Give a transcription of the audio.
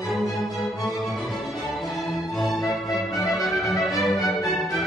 (no speech)